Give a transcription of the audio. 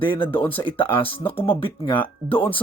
Kadena doon sa itaas na kumabit nga doon sa